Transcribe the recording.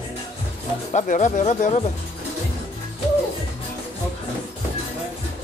Rápido, rápido, rápido, rápido.